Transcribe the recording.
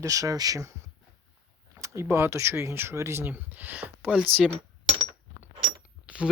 Дешевші. І багато чого іншого. Різні пальці.